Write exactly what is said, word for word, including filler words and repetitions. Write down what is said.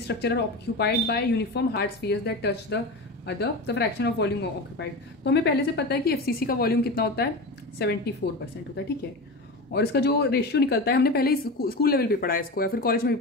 Structure are occupied by uniform hard spheres that touch the other, the fraction of volume occupied. तो हमें पहले से पता है कि F C C का वॉल्यूम कितना होता है, seventy four percent होता है, ठीक है। और इसका जो रेशियो निकलता है, हमने पहले स्कूल लेवल पे पढ़ा है इसको या फिर कॉलेज में भी।